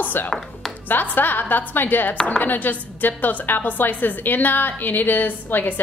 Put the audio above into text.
So that's that. That's my dip. So I'm gonna just dip those apple slices in that, and it is, like I said,